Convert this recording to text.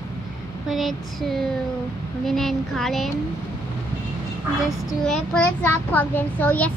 Put it to linen cotton. Just do it, but it's not plugged in, so yes.